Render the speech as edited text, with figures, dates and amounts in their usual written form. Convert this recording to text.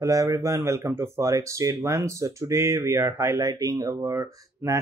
Hello everyone, welcome to Forex Trade One. So today we are highlighting our